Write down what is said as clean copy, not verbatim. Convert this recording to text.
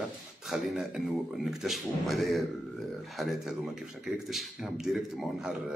تخلينا انه نكتشفوا هذايا الحالات هذوما كيف اكتشفناهم directement نهار.